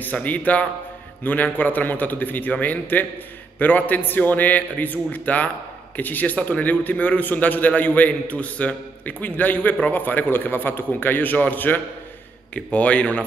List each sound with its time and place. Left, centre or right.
0.0 s a man's voice: left